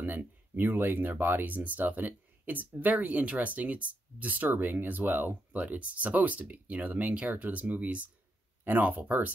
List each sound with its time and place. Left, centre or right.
0.0 s speech: right